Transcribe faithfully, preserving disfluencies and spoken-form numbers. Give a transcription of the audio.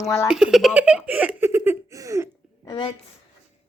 Malak baba. Evet.